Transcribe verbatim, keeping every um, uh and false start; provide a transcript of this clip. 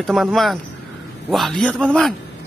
Teman-teman. Wah, lihat teman-teman.